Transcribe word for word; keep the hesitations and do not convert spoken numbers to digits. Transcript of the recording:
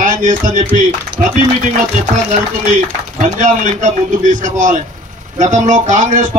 సాయం చేస్తానని చెప్పి ప్రతి మీటింగ్ లో చెప్పడం జరుగుతుంది. బంజారాలు ఇంకా ముందుకు తీసుకుపోవాలి. గతంలో కాంగ్రెస్.